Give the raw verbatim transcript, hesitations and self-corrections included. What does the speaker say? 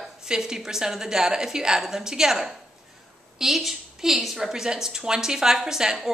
fifty percent of the data if you added them together. Each piece represents twenty-five percent.